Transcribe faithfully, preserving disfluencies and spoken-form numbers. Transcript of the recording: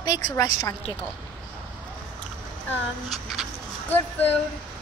Makes a restaurant giggle? Um, good food.